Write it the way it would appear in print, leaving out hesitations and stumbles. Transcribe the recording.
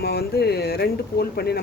வந்து 2 போல் பண்ணி.